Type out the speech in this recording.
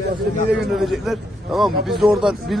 Yere yönelecekler. Tamam mı? Biz de oradan.